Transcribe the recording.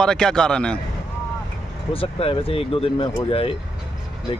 क्या कारण है? हो सकता है वैसे 1-2 दिन में हो जाए। लेकिन।